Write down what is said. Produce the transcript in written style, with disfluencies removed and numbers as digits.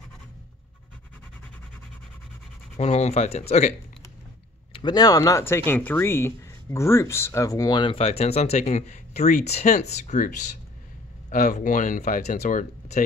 1 whole and 5 tenths. Okay. But now I'm not taking 3 groups of 1 and 5 tenths. I'm taking 3 tenths groups of 1 and 5 tenths, or